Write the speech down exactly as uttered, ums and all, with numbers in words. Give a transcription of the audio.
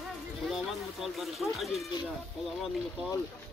خداوند متعال برشان اجر بده. خداوند متعال.